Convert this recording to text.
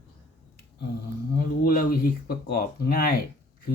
อ๋อรู้แล้ววิธีประกอบง่าย